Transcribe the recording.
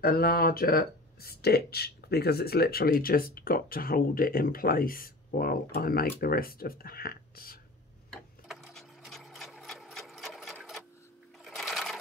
A larger stitch because it's literally just got to hold it in place while I make the rest of the hat.